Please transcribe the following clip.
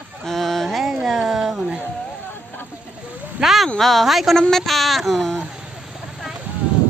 Oh, hello. Nang, oh, hi ko naman ah. Oh.